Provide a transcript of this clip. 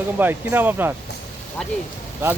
ভাই, কি নাম আপনার? রাজীব।